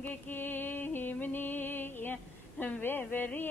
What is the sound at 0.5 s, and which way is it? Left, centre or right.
Music, left.